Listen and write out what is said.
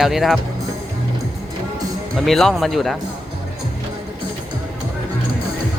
วนี้นะครับ มันมีร่องมันอยู่นะ